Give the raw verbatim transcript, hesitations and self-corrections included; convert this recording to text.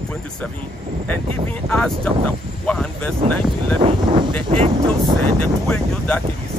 twenty-seven, and even Acts chapter one, verse nine to eleven, the angel said, the two angels that came, he